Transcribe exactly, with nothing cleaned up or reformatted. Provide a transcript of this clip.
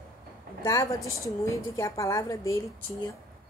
Dava testemunho de que a palavra dele tinha.